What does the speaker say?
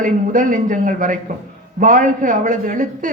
முதல் நெஞ்சங்கள் வரைக்கும். வாழ்க அவளது எழுத்து.